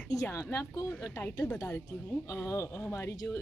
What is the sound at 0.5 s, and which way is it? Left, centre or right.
Speech, left.